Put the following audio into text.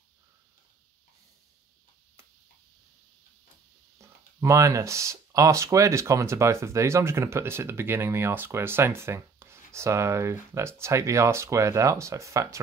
Minus r squared is common to both of these. I'm just going to put this at the beginning, the r squared, same thing. So let's take the r squared out. So factor